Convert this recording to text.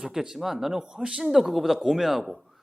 좋겠지만 나는 훨씬 더 그거보다 고매하고.